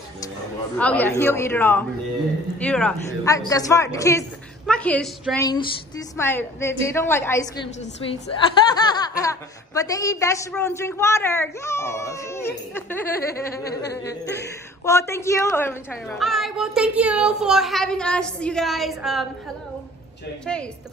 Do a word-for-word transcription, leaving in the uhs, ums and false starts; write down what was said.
Oh yeah, he'll eat it all. Yeah. Eat it all. I, that's far the kids. My kids strange. These my they, they don't like ice creams and sweets, but they eat vegetable and drink water. Yay! Oh, that's it. Good, yeah. Well, thank you. Oh, let me turn it around. All right. Well, thank you for having us, you guys. Um, hello, Chase.